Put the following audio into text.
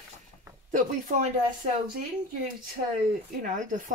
that we find ourselves in due to, you know, the